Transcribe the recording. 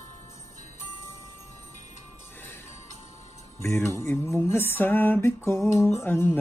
Biruin mong nasabi ko ang